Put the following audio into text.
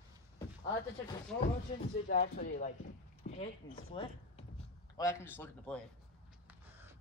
I'll have to check the slow motion to see if it actually like hit and split. Or I can just look at the blade.